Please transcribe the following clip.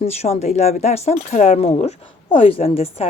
Şu anda ilave edersem kararma olur. O yüzden de